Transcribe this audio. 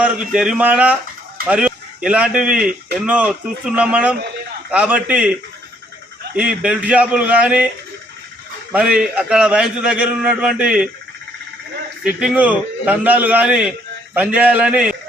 వరకు జరిమానా మరియు ఇలాంటివి ఎన్నో చూస్తున్నాం మనం. కాబట్టి ఈ బెల్ట్ షాపులు కానీ, మరి అక్కడ వయసు దగ్గర ఉన్నటువంటి సిట్టింగు దందాలు కానీ బంద్ చేయాలని.